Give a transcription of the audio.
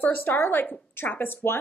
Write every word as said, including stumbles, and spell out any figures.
For a star like TRAPPIST one,